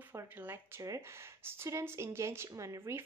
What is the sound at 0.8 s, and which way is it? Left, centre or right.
Speech, right.